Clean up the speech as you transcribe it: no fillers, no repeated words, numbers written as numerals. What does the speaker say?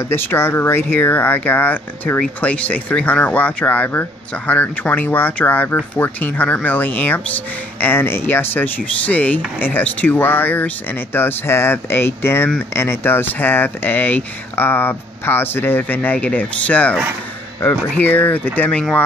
This driver right here I got to replace a 300 watt driver. It's a 120 watt driver, 1400 milliamps, and yes, as you see, it has two wires, and it does have a dim, and it does have a positive and negative. So over here, the dimming